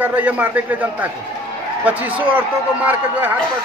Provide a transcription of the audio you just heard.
कर रही है मारने के लिए जनता को। 2500 औरतों को मार के जो है हाथ पर।